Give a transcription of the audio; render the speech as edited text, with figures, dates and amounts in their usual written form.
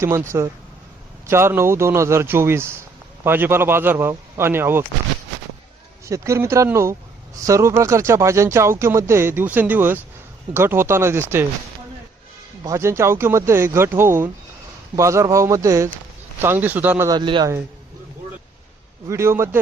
मंचर, 4/9/2024. भाजीपाला बाजारभाव आणि आवक. शेतकरी मित्रांनो, सर्व प्रकारच्या भाज्यांच्या आवकेमध्ये दिवसेंदिवस घट होताना दिसते. भाज्यांच्या आवकेमध्ये घट होऊन बाजारभावामध्ये चांगली सुधारणा झालेली आहे. व्हिडिओमध्ये.